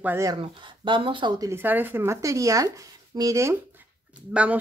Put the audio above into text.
Cuaderno. Vamos a utilizar ese material. Miren, vamos.